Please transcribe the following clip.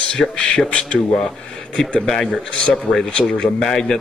ships to keep the magnet separated. So there's a magnet.